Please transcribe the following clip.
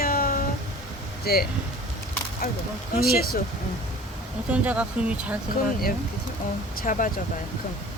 이제 아이고, 금이- 실수. 응. 우선자가 금이 잘 들어가네. 금 이렇게 잡아줘봐요. 금.